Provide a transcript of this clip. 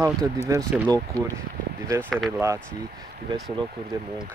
Caută diverse locuri, diverse relații, diverse locuri de muncă.